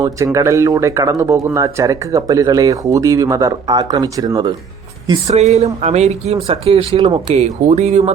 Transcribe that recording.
ചെങ്കടലിലൂടെ കടന്നുപോകുന്ന ചരക്ക് കപ്പലുകളെ ഹൂതി വിമതർ ആക്രമിച്ചിരുന്നത്. ഇസ്രയേലും അമേരിക്കയും സഖ്യകക്ഷികളുമൊക്കെ ഹൂതി വിമത